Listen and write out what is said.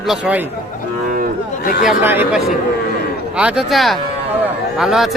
Loss হয়। দেখি আমরা এই পাশে। আচ্ছা আচ্ছা, ভালো আছে।